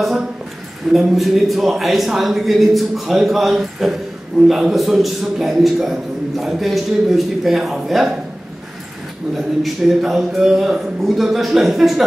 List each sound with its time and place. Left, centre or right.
0.9 s a man's voice: centre
9.3 s a man's voice: centre